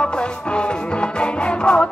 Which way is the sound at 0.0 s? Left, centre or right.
Left.